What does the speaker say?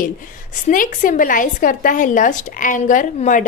Snake symbolise करता है lust, anger, murder.